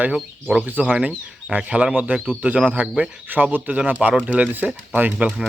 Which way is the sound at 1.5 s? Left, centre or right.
Centre.